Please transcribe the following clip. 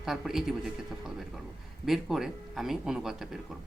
তারপর এই ত্রিভুজের ক্ষেত্রফল বের করব, বের করে আমি অনুপাতটা বের করব।